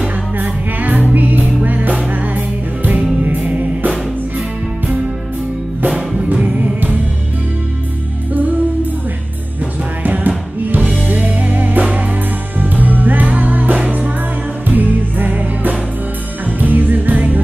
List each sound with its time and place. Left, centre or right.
0.4 s music: right
3.2 s music: right
5.9 s music: centre
6.3 s music: right
8.3 s music: right
10.0 s music: right